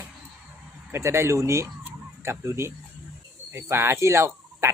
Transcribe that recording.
ก็จะได้รูนี้ กับรูนี้ ไอ้ฝาที่เราตัด